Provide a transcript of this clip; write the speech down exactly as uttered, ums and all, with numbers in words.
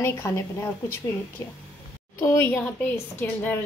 खाने बनाए और कुछ भी नहीं किया। तो यहाँ पे इसके अंदर।